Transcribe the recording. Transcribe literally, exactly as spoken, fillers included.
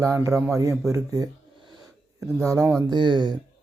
மாதிரியும் இப்போ இருக்குது. இருந்தாலும் வந்து.